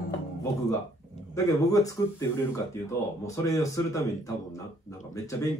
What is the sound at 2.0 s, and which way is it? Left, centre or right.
Speech, centre.